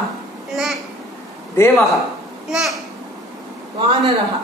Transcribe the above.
न। देवः। न। वानरः।